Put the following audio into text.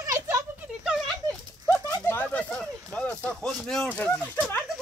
من بس خود نیام شدی.